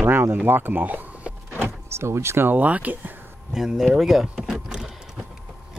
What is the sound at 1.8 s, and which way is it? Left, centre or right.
Speech, right.